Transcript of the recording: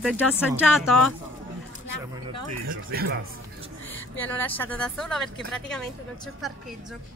Avete già assaggiato? Siamo in attesa, sei classici. Mi hanno lasciato da solo perché praticamente non c'è parcheggio.